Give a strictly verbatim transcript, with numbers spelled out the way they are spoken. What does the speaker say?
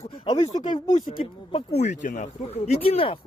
А вы, сука, в бусики пакуете, нахуй. Иди нахуй.